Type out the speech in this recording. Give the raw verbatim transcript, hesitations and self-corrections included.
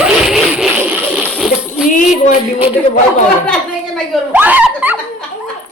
এটা কি রিমোট দেখে ভয় পায়। করবো।